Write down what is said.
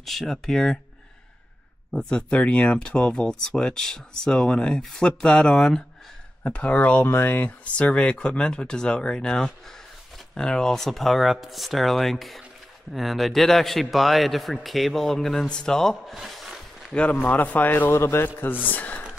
Up here, that's a 30 amp 12 volt switch. So when I flip that on, I power all my survey equipment, which is out right now, and it'll also power up the Starlink. And I did actually buy a different cable I'm going to install. I got to modify it a little bit because